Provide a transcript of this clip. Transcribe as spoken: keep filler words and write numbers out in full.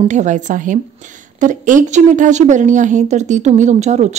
ठेवायचं आहे. तर एक जी मिठाची बरणी आहे तर ती तुम्ही तुमच्या रोजच्या.